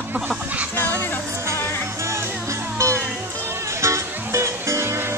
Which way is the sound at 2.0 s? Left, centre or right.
Right.